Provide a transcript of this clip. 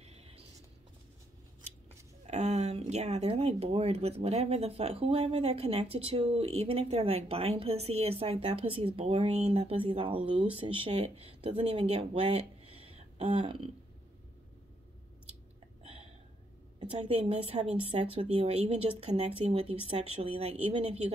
Yeah, they're like bored with whatever the fuck, whoever they're connected to. Even if they're like buying pussy, it's like that pussy's boring. That pussy's all loose and shit. Doesn't even get wet. It's like they miss having sex with you, or even just connecting with you sexually. Like, even if you